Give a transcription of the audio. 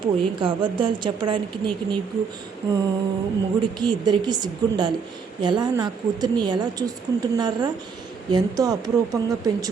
ఇంకా అబద్ధాలు చెప్పడానికి నీకు మొగుడికి ఇద్దరికి సిగ్గుండాలి. ఎలా నా కూతుర్ని ఎలా చూసుకుంటున్నారా? ఎంతో అపురూపంగా పెంచు.